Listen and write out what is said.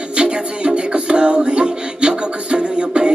近づいてく slowly 予告するよ。